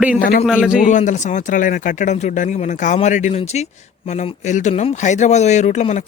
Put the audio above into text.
ఇంత టెక్నాలజీ. 300 సంవత్సరాలైన కట్టడం చూడడానికి మనం కామారెడ్డి నుంచి మనం వెళ్తున్నాం. హైదరాబాద్ పోయే రూట్లో మనకు.